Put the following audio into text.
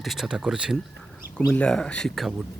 প্রতিষ্ঠাতা করেছেন কুমিল্লা শিক্ষা বোর্ড।